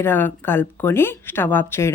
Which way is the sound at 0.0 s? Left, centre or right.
Centre.